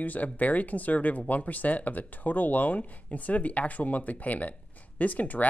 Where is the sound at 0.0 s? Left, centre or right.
Left.